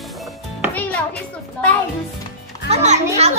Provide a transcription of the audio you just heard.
วิ่งเร็วที่สุดเลย เขาถอดรองเท้า